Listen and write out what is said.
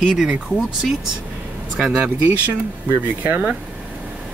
Heated and cooled seats. It's got navigation, rear view camera.